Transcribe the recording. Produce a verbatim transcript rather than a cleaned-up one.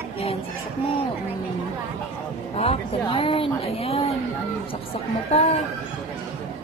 Ayan, saksak mo. Mm. Ah, ganun. Ayan. Mm, saksak mo pa.